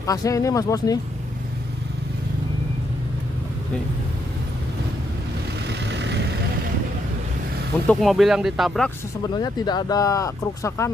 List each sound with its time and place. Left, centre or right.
0.0 s speech: centre
5.9 s vehicle: right
7.9 s speech: centre
9.3 s speech: centre